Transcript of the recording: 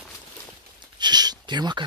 Shh, Terima.